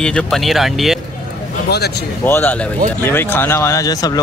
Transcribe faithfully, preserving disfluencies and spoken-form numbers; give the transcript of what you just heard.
ये जो पनीर हांडी है बहुत अच्छी है, बहुत आला है भैया। ये भाई खाना वाना जो है सब लोग।